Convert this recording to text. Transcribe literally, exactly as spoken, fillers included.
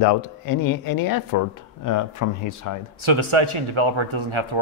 Without any, any effort uh, from his side. So the sidechain developer doesn't have to worry.